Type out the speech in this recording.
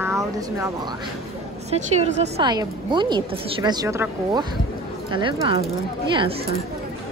Meu amor. 7 euros a saia. Bonita. Se tivesse de outra cor, até levava. E essa?